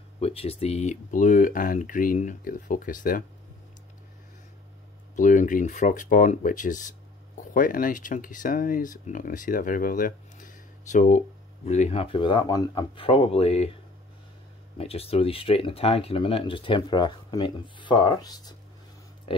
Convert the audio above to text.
which is the blue and green, get the focus there, blue and green frogspawn, which is quite a nice chunky size. I'm not going to see that very well there. So really happy with that one. I'm probably might just throw these straight in the tank in a minute and just temper acclimate them first.